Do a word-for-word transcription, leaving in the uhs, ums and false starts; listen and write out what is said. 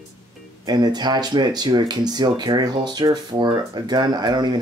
An attachment to a concealed carry holster for a gun I don't even